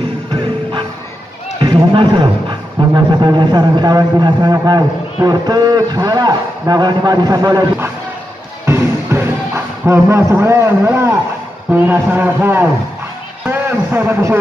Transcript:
Kumaso. Pumasok kay Cesar ang bitawan, pinasa kay Portich, wala. Nakuha ni Madi sa bola. Kumaso ngayon, wala. Pinasa kay 10 seconds.